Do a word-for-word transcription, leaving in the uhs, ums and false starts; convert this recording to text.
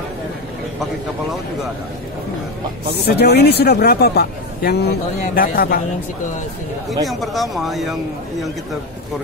Pakai kapal laut juga ada. Sejauh ini sudah berapa, Pak, yang data, Pak? Ini yang pertama yang yang kita.